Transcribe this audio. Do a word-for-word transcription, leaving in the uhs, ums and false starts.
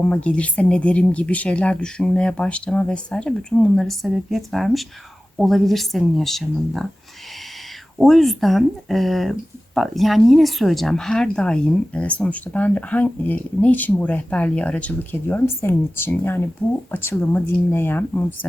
Gelirse ne derim gibi şeyler düşünmeye başlama vesaire, bütün bunları sebebiyet vermiş olabilir senin yaşamında. O yüzden e, yani yine söyleyeceğim, her daim e, sonuçta ben hangi, ne için bu rehberliğe aracılık ediyorum? Senin için. Yani bu açılımı dinleyen, mucize.